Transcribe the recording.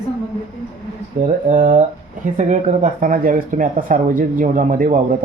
तर हे सगळं करत असताना ज्यावेळेस तुम्ही आता सार्वजनिक जीवनामध्ये वावरत.